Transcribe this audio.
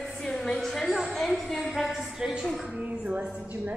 See you on my channel, and today I'm practice stretching with elastic gymnastics.